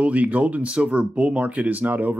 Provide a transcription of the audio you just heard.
The gold and silver bull market is not over.